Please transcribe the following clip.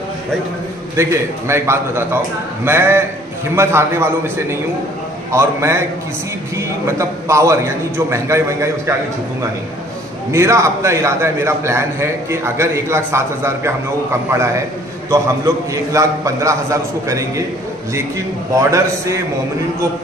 Right. देखिए, मैं एक बात बताता हूँ, मैं हिम्मत हारने वालों में से नहीं हूँ और मैं किसी भी मतलब पावर यानी जो महंगाई महंगाई उसके आगे झुकूंगा नहीं। मेरा अपना इरादा है, मेरा प्लान है कि अगर 1,07,000 रुपया हम लोगों को कम पड़ा है तो हम लोग 1,15,000 उसको करेंगे, लेकिन बॉर्डर से मोमिनीन को।